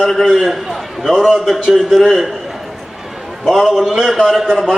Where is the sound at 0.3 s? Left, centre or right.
Centre.